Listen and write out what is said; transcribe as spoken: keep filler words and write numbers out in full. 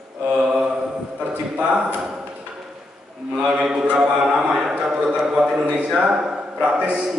Eh, tercipta melalui beberapa nama ya, catur terkuat Indonesia praktis.